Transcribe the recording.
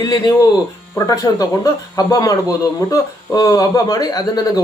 ಇಲ್ಲಿ ನೀವು ಪ್ರೊಟೆಕ್ಷನ್ ತಗೊಂಡು ಹಬ್ಬ ಮಾಡ್ಬೋದು ಅಂದ್ಬಿಟ್ಟು ಹಬ್ಬ ಮಾಡಿ ಅದನ್ನು ನನಗೆ.